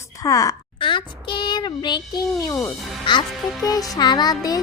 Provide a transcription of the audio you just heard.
আজকের breaking news, আজ থেকে সারা দেশ।